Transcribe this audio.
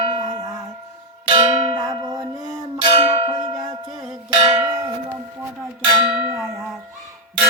আয়। বৃন্দাবনে মানা কইরাছে যারে লম্পট জানিয়া আয়।